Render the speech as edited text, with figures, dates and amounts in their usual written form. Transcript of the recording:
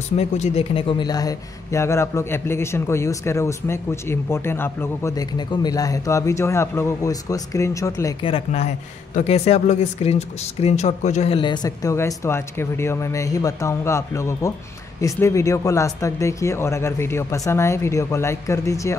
उसमें कुछ देखने को मिला है, या अगर आप लोग एप्लीकेशन को यूज़ कर रहे हो उसमें कुछ इंपॉर्टेंट आप लोगों को देखने को मिला है। तो अभी जो है आप लोगों को इसको स्क्रीनशॉट लेके रखना है। तो कैसे आप लोग स्क्रीनशॉट को जो है ले सकते हो गाइस, तो आज के वीडियो में मैं ही बताऊंगा आप लोगों को, इसलिए वीडियो को लास्ट तक देखिए। और अगर वीडियो पसंद आए वीडियो को लाइक कर दीजिए।